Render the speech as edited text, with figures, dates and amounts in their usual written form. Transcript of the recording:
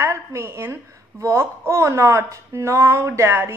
Help me in work. Oh, not now, Daddy.